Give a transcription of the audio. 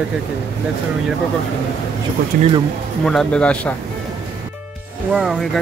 Laissez-le, il n'est pas encore fini. Je continue mes achats. Waouh, regardez.